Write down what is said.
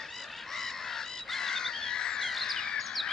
(no speech)